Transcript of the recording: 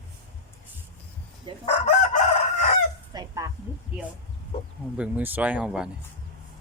เดี๋ยวเขาใส่ปากนิดเดียว เบิ่งมือซอยเฮาบาดนี้